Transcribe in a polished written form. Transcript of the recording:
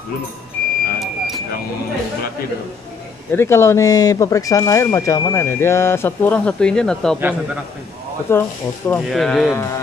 Belum. Nah, sedang berlatih dulu. Jadi kalau ini peperiksaan air macam mana ni? Dia satu orang satu enjin ataupun? Ya, satu orang satu enjin. Satu orang, oh, satu orang satu enjin.